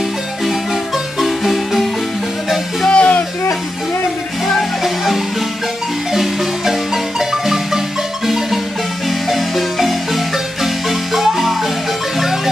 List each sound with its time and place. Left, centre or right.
0.5 s marimba: centre
2.9 s a sound: left
4.8 s marimba: centre
9.0 s marimba: centre